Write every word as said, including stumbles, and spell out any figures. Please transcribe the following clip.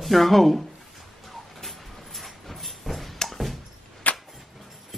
然后。